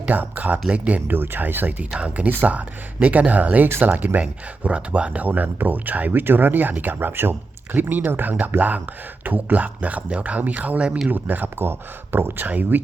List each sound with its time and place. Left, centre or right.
0.0 s speech: right
11.1 s speech: right